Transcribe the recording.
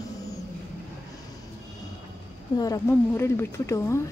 ಅವರಮ್ಮ ಮೋರಿಲಿ ಬಿಟ್ಬಿಟ್ಟು.